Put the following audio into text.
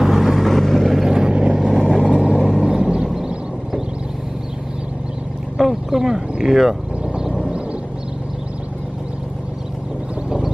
Oh, kom maar. Ja.